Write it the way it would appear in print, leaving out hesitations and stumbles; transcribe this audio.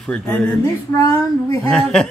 And in this round we have